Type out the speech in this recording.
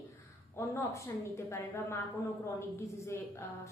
অন্য অপশান নিতে পারেন, বা মা কোনো ক্রনিক ডিজিজে।